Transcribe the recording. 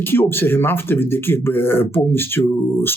Які обсяги нафти, від яких би повністю